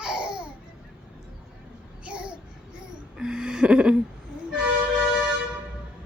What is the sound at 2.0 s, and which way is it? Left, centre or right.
Babbling, right.